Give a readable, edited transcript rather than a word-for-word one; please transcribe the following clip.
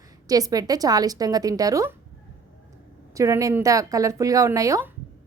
చేసి పెడితే చాలా ఇష్టంగా తింటారు. చూడండి ఎంత కలర్ఫుల్గా ఉన్నాయో.